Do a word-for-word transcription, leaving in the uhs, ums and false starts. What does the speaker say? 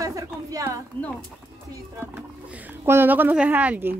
De ser confiada. No. Sí, trato. Cuando no conoces a alguien.